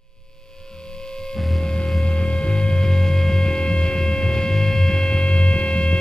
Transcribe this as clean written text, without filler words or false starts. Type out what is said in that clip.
(no speech)